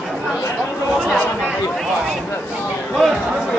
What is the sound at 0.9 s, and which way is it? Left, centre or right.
Chatter, centre.